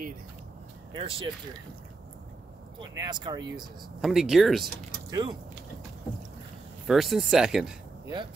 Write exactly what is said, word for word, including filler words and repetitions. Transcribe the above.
Air shifter. That's what NASCAR uses. How many gears? Two. First and second. Yep.